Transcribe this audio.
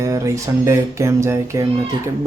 રહી સન્ડે કેમ જાય, કેમ નથી, કે.